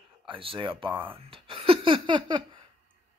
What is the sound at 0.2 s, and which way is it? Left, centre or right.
Speech, right.